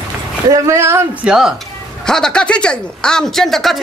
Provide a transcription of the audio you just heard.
ए मैं आम छियै। हाँ तऽ कथी चाहिए? आम छै तऽ कथी?